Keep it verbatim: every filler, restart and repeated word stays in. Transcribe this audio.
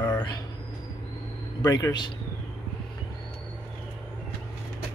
Our breakers.